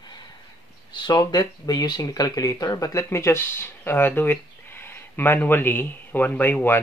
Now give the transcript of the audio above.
Solved it by using the calculator, but let me just do it manually one by one.